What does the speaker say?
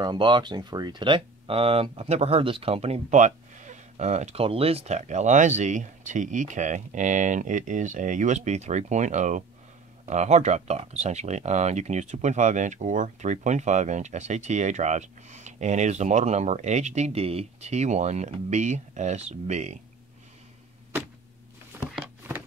Unboxing for you today. I've never heard of this company, but it's called Liztek, Liztek, and it is a USB 3.0 hard drive dock, essentially. You can use 2.5 inch or 3.5 inch SATA drives, and it is the model number HDD T1BSB.